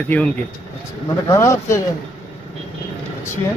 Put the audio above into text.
थी उनकी? मैंने कहा ना आपसे अच्छी है।